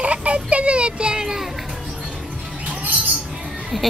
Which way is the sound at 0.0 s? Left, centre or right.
Right.